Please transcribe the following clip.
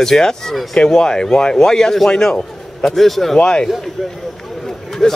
Yes? Okay, why? Why yes, why no? That's why?